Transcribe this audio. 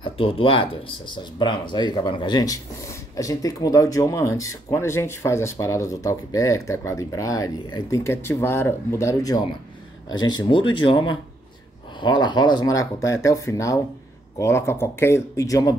Atordoado, essas bramas aí acabando com a gente. A gente tem que mudar o idioma antes. Quando a gente faz as paradas do TalkBack, teclado em braille, a gente tem que ativar, mudar o idioma. A gente muda o idioma, rola, rola as maracutaias até o final, coloca qualquer idioma.